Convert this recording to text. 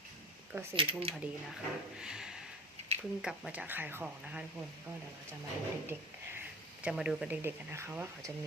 ก็4 ทุ่มพอดีนะคะ เพิ่งกลับมาจากขายของนะคะทุกคนก็เดี๋ยวเราจะมาดูเด็กๆ จะมาดูกับเด็กๆกันนะคะ ว่าเขาจะมี